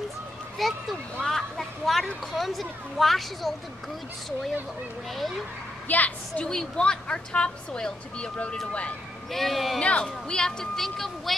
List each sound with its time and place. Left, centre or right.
0.6 s speech: centre
1.2 s a sound: centre
2.3 s speech: centre
5.9 s a woman's voice: left
6.4 s a woman's voice: centre
9.3 s speech: centre
9.8 s a woman's voice: left; by 11.3 s centre